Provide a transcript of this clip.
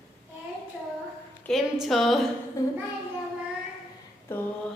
કેમ છો? તો.